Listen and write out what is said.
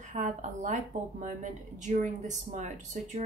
Have a light bulb moment during this mode. So during